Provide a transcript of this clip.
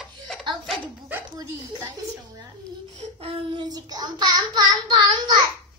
Apa di buku ni? Kacau lah. Cakap empat, empat, empat, empat.